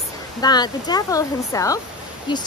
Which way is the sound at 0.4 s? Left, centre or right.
Centre.